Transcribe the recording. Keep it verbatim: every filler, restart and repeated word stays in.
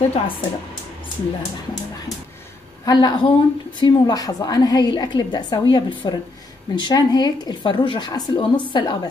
حطيته على السلق. بسم الله الرحمن الرحيم. هلا هون في ملاحظة، أنا هاي الأكلة بدي أسويها بالفرن، من شان هيك الفروج رح اسلقه نص سلقه بس.